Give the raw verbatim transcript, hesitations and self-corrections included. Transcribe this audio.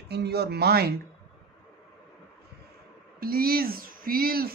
In your mind, please feel.